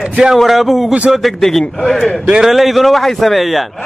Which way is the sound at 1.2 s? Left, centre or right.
Centre.